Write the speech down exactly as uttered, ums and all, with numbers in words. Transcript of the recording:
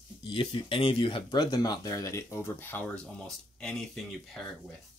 If you, any of you have bred them out there, that it overpowers almost anything you pair it with.